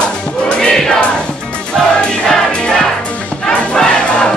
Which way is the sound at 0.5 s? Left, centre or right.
Centre.